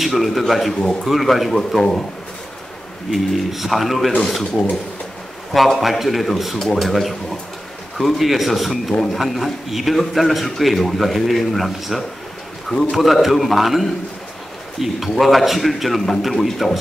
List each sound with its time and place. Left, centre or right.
0.0 s a man's voice: centre
1.8 s speech: centre
3.1 s a man's voice: centre
5.5 s a man's voice: centre